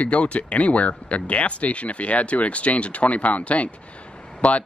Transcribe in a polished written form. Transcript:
Could go to anywhere, a gas station if you had to, and exchange a 20-pound tank. But